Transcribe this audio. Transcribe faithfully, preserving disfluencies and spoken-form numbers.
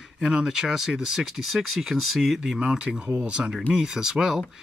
And on the chassis of the sixty-six, you can see the mounting holes underneath as well.